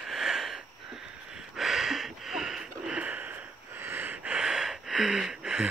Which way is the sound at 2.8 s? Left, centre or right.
Right.